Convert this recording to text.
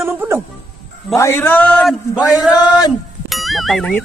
Naman po daw. Bayran! Bayran! Matay nangit.